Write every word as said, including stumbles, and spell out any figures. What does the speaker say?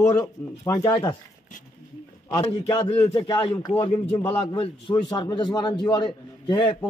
اور پنچایتس۔ اتھ یہِ کیٛاہ دٔلیٖل چھےٚ، کیٛاہ یِم کور گٔمٕتۍ چھِ یِم بلاک وٲلۍ، سُے سرپنچس وَنان چھِ یورٕ کہِ ہے۔